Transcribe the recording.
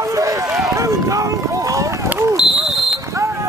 Here we go.